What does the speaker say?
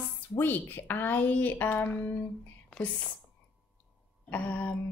Week I was